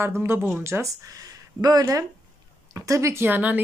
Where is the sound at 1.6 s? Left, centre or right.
Right.